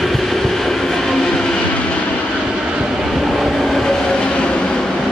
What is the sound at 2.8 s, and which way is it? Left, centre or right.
Train, centre.